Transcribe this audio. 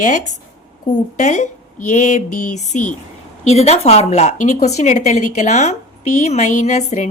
X கூட்டல் ABC. இதுதான் formula. இனி கொஸ்டின் எடுத்து எழுதிக்கலாம். P minus 2.